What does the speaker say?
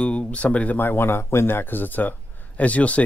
Somebody that might want to win that, because it's a, as you'll see,